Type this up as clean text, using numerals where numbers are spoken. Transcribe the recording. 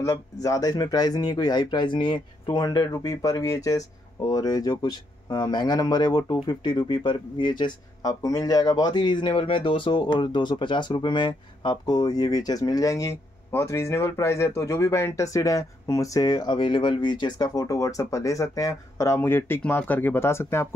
मतलब ज़्यादा इसमें प्राइस नहीं है, कोई हाई प्राइस नहीं है, 200 रुपी पर VHS। और जो कुछ महंगा नंबर है वो 250 रुपी पर VHS आपको मिल जाएगा। बहुत ही रीज़नेबल में 200 और 250 रुपये में आपको ये VHS मिल जाएंगी। बहुत रीज़नेबल प्राइस है। तो जो भी भाई इंटरेस्टेड हैं वो मुझसे अवेलेबल VHS का फ़ोटो व्हाट्सएप पर ले सकते हैं और आप मुझे टिक मार्क करके बता सकते हैं आपको।